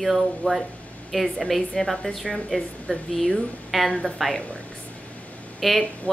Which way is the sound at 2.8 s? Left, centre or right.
Centre.